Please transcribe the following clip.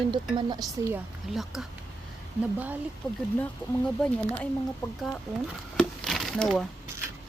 Nindot man na siya. Hala ka. Nabalik pa gyud nako, mga bay, nga naay mga pagkaon. Nawa.